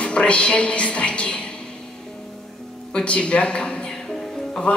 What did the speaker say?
В прощальной строке у тебя ко мне.